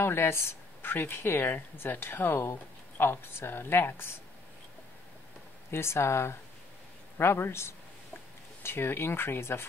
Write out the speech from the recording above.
Now let's prepare the toe of the legs. These are rubbers to increase the